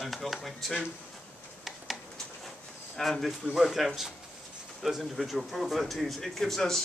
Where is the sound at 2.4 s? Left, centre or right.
Centre.